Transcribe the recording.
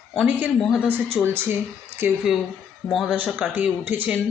অনেকের মহাদশা চলছে, কেউ কেউ মহাদশা কাটিয়ে উঠেছেন।